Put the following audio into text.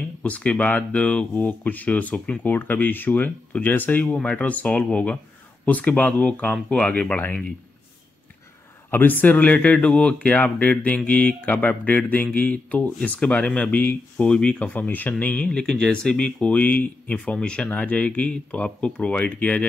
उसके बाद वो कुछ सुप्रीम कोर्ट का भी इश्यू है, तो जैसे ही वो मैटर सॉल्व होगा उसके बाद वो काम को आगे बढ़ाएंगी। अब इससे रिलेटेड वो क्या अपडेट देंगी, कब अपडेट देंगी, तो इसके बारे में अभी कोई भी कंफर्मेशन नहीं है, लेकिन जैसे भी कोई इंफॉर्मेशन आ जाएगी तो आपको प्रोवाइड किया जाएगा।